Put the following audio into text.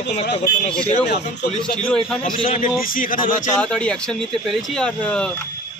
সেরকম পুলিশ ছিল এখানে, সেই জন্য আমরা তাড়াতাড়ি অ্যাকশন নিতে পেরেছি। আর।